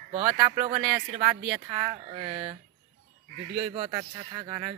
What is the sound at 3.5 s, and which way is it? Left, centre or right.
A man's voice, right.